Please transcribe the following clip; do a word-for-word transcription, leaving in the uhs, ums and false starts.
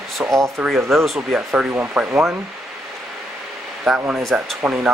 So all three of those will be at thirty-one point one. That one is at twenty-nine.